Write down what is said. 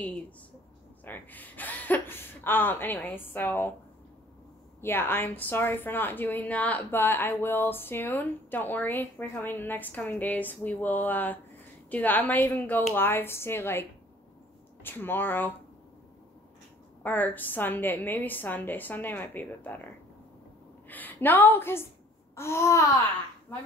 Sorry. Anyway, so yeah, I'm sorry for not doing that, but I will soon. Don't worry. We're coming the next coming days. We will do that. I might even go live, say, like, tomorrow. Or Sunday. Maybe Sunday. Sunday might be a bit better. No, because, my